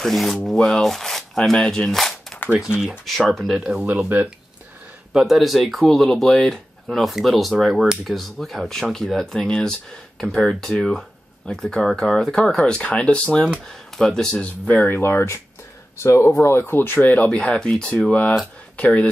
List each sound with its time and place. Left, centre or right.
0.0 s speech: centre
3.5 s speech: centre
5.1 s speech: centre
14.3 s speech: left
14.9 s speech: left
17.0 s speech: centre